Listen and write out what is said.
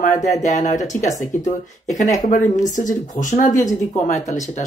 দেয় না, এটা ঠিক আছে, কিন্তু এখানে একেবারে মিনিস্টার যদি ঘোষণা দিয়ে যদি কমায় তাহলে সেটা।